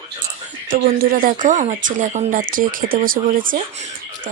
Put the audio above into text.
তো বন্ধুরা দেখো, আমার ছেলে এখন রাত্রে খেতে বসে পড়েছে। তো।